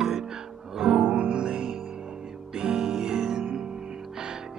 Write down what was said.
Only be in.